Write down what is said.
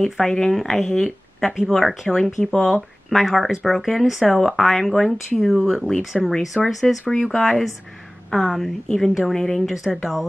Fighting. I hate that people are killing people. My heart is broken, so I'm going to leave some resources for you guys. Even donating just $1.